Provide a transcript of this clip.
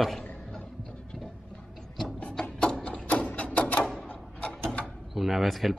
Una vez que el